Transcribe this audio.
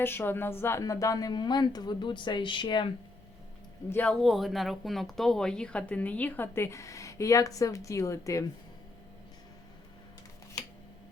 Що на даний момент ведуться ще діалоги на рахунок того, їхати, не їхати, і як це втілити.